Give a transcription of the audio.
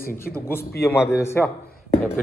Sentido, cuspir a madeira assim, ó. É pra